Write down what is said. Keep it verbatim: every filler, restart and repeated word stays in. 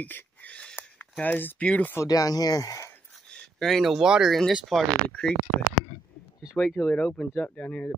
Guys, it's beautiful down here. There ain't no water in this part of the creek, but just wait till it opens up down here.